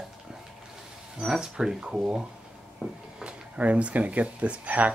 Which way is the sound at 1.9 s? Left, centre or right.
Right.